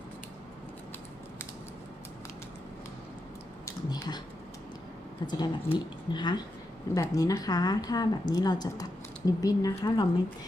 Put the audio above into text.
นี่ค่ะ ก็จะได้แบบนี้นะคะ แบบนี้นะคะ ถ้าแบบนี้เราจะตัดริบบิ้นนะคะ เราไม่